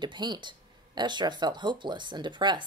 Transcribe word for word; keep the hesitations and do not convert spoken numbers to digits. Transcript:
To paint. Eshref felt hopeless and depressed.